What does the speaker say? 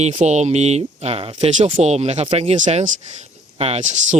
โฟมมีfacial foam นะครับ frankincense